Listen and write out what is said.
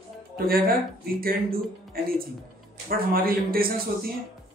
Together we can do anything, but हमारी limitations होती हैं।